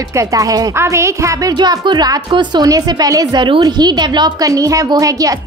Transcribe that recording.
करता है। अब एक हैबिट जो आपको रात को सोने से पहले जरूर ही डेवलप करनी है वो है कि।